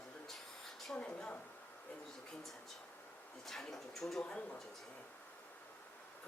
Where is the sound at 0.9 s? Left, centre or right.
Left.